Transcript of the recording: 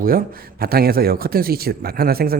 바탕에서 이 커튼 스위치 하나 생성.